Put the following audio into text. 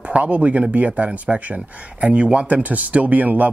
Probably going to be at that inspection, and you want them to still be in love.